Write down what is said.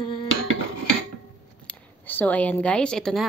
So, ayan guys, ito na.